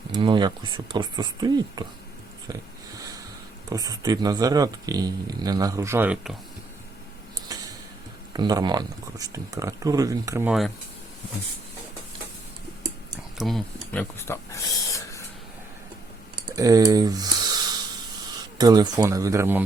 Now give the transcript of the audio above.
Ну, якось просто стоїть, то цей. Просто стоїть на зарядці і не нагружаю, то нормально. Коротше, температуру він тримає. Тому якось так. Телефона відремонтував.